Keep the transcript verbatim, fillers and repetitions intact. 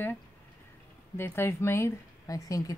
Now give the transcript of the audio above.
That I've made. I think it.